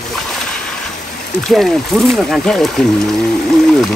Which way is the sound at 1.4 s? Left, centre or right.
Centre.